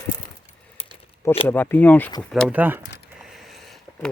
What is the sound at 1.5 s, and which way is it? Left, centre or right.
Speech, centre.